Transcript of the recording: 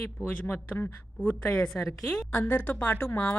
ఈ పూజ మొత్తం పూర్తయ్యేసరికి. అందరితో పాటు మా